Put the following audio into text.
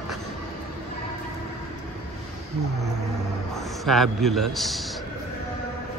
Fabulous.